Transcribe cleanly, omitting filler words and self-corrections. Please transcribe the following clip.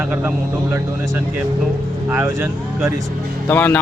કરતાં મોટો blood donation કેમ્પનું આયોજન કરીશું. તમારું નામ?